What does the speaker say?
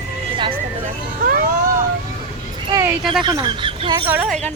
রাস্তাটা দেখো। এইটা দেখো না। হ্যাঁ করো এখান।